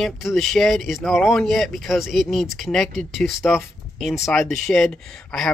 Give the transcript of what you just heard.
Amp to the shed is not on yet because it needs connected to stuff inside the shed. I have.